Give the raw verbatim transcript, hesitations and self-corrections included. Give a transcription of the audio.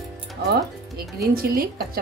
और ये green chilli कच्चा।